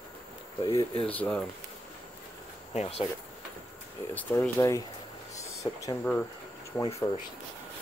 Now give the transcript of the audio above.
But it is, hang on a second. It is Thursday, September 21st.